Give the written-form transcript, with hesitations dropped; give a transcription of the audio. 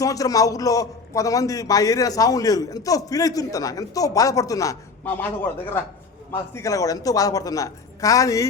సంవత్సరం మా ఊర్లో కొంతమంది మా ఏరియా సాము లేరు. ఎంతో ఫీల్ అవుతుంటున్నా, ఎంతో బాధపడుతున్నా. మా మాట కూడా దగ్గర మా శ్రీకళ కూడా ఎంతో బాధపడుతున్నా. కానీ.